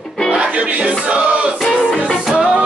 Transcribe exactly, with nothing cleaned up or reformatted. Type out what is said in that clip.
I can be your soul sister. Soul.